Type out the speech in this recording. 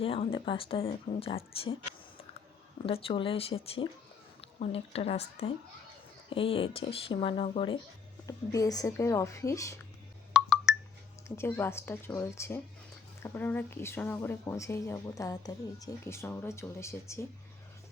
আমাদের বাসটা এখন যাচ্ছে, আমরা চলে এসেছি অনেকটা রাস্তায়। এই যে সীমানগরে বিএসএফ এর অফিস, যে বাসটা চলছে। তারপরে আমরা কৃষ্ণনগরে পৌঁছেই যাব তাড়াতাড়ি। এই যে কৃষ্ণনগরে চলে এসেছি।